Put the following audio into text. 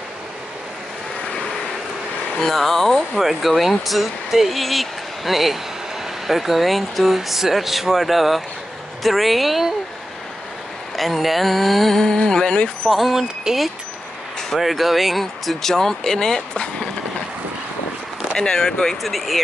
Now we're going to take, nee, we're going to search for the train, and then when we found it, we're going to jump in it. And then we're going to the